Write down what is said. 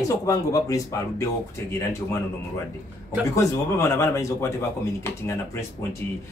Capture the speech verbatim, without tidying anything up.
Ayinza okuba nga oba principal aluddewo okutegeera nti omwana ono mulwadde, because oba bana abaana bayinza okuba tebacommunicatinga na principal nti.